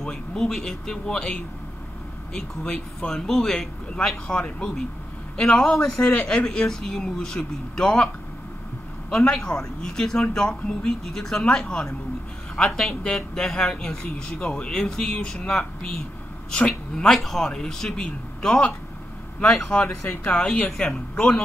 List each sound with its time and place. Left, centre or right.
0.0 s a man's voice: centre
9.1 s a man's voice: centre